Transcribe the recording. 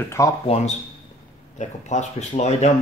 The top ones that could possibly slide down.